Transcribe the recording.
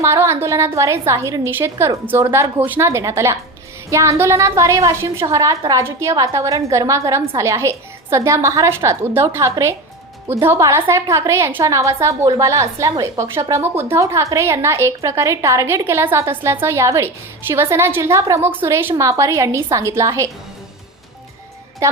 मारो आंदोलनाद्वारे जाहीर निषेध करून जोरदार घोषणा देण्यात आल्या. या आंदोलनाद्वारे वाशिम शहरात राजकीय वातावरण गरमागरम झाले आहे. सध्या महाराष्ट्रात उद्धव बाळासाहेब ठाकरे यांच्या नावाचा बोलबाला असल्यामुळे पक्षप्रमुख उद्धव ठाकरे यांना एक प्रकारे टार्गेट केला जात असल्याचं यावेळी शिवसेना जिल्हा प्रमुख सुरेश मापारी यांनी सांगितलं आहे.